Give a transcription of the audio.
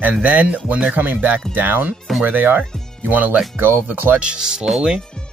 And then when they're coming back down from where they are, you want to let go of the clutch slowly.